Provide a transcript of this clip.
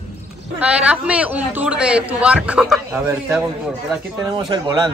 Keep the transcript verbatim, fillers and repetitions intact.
A ver, hazme un tour de tu barco. A ver, te hago un tour. Por aquí tenemos el volante.